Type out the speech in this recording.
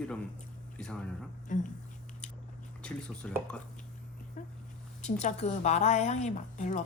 이름 이상하려나? 응. 칠리 소스를 할까? 진짜 그 마라의 향이 별로.